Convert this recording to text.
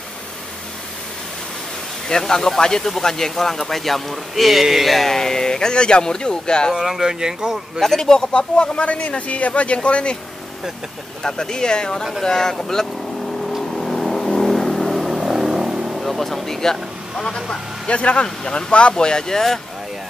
Yang anggap aja tuh bukan jengkol, anggap aja jamur. Iya. Kan kita jamur juga. Kalau orang doyan jengkol, kata dibawa ke Papua kemarin nih nasi apa jengkol ini. Kata dia orang udah kebelet. 203. Pak makan, Pak. Ya silakan, jangan Pak, boy aja. Oh iya.